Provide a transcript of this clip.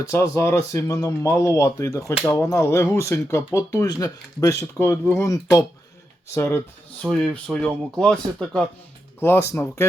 Ця зараз іменно маловато йде, хоча вона легусенька, потужна, безщітковий двигун, топ в своєму класі така класна.